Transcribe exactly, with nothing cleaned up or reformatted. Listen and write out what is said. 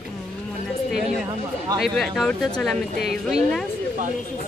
Un monasterio. Ahí, ahorita solamente hay ruinas.